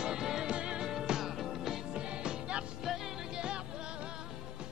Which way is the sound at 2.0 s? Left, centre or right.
Right.